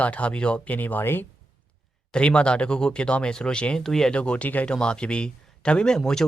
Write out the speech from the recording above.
ထားပြီးတော့ပြင်နေပါတယ်။တတိမသာတခုခုဖြစ်သွားမယ်ဆိုလို့ရှိရင်သူ့ရဲ့အလုပ်ကိုထိခိုက်တော့မှာဖြစ်ပြီးဒါပေမဲ့မိုးချုပ်။